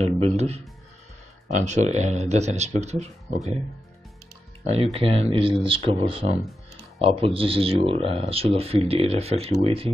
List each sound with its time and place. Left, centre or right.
0.0 s speech: right
4.6 s speech: right